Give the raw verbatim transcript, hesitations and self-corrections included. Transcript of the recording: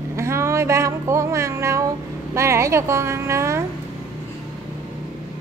Thôi ba không cũng không ăn đâu, ba để cho con ăn đó.